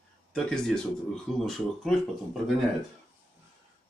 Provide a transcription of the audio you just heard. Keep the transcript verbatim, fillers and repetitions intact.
Так и здесь вот хлынувшая кровь потом прогоняет.